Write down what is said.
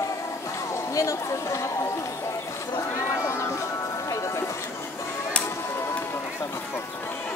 Nie no, chcę, żeby ona w końcu zrozumiała, że ona musi się przyzwyczaić do tego. To na sama.